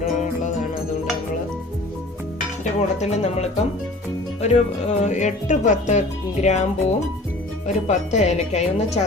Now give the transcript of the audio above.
ഉള്ളതാണ്. അതുകൊണ്ട് നമ്മൾ ഇതിന്റെ കൂട്ടത്തിൽ നമ്മളിപ്പം ഒരു 8-10 ഗ്രാമ്പൂവും ഒരു 10 ഏലക്കായും ഒന്ന്.